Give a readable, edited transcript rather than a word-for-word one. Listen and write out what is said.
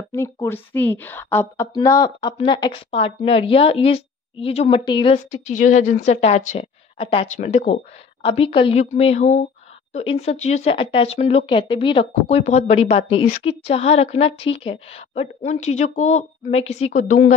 अपनी कुर्सी, अपना एक्स पार्टनर, या ये जो मटेरियलिस्टिक चीज़ें हैं जिनसे अटैच है, अटैचमेंट। देखो अभी कलयुग में हो तो इन सब चीज़ों से अटैचमेंट लोग कहते भी रखो, कोई बहुत बड़ी बात नहीं, इसकी चाह रखना ठीक है, बट उन चीज़ों को मैं किसी को दूंगा।